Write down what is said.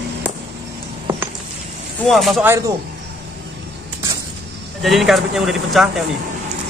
Tuh, masuk air tuh. Jadi ini karbitnya udah dipecah, tengok nih.